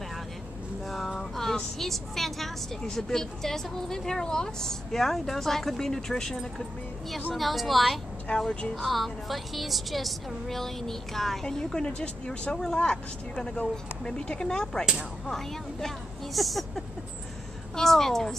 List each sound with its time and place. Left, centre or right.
0.8 s vehicle: centre
2.8 s a woman's voice: centre
8.4 s speech: centre
8.7 s a woman's voice: centre